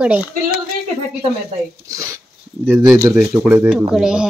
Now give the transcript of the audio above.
दे दे इधर दे, टुकड़े दे। टुकड़े।